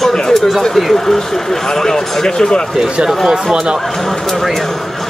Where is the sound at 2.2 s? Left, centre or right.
Left.